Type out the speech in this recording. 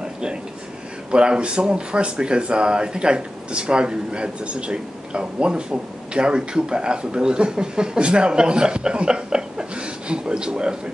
I think. But I was so impressed because I think I described you, you had such a wonderful Gary Cooper affability. Isn't that wonderful? I'm glad you're laughing.